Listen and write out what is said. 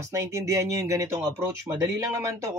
Mas naintindihan nyo yung ganitong approach. Madali lang naman to.